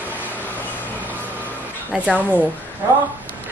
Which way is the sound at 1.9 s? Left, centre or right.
Centre.